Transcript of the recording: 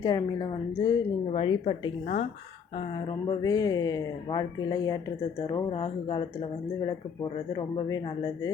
கிழமையில வந்து நீங்கள் வழிபட்டிங்கன்னா ரொம்பவே வாழ்க்கையில் ஏற்றத்தை தரும். ராகு காலத்தில் வந்து விளக்கு போடுறது ரொம்பவே நல்லது.